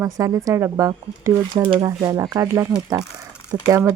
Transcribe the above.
मसाल्याचा डब्बा खूप दिवस झालं घासायला काढला नव्हता, तर त्यामध्ये.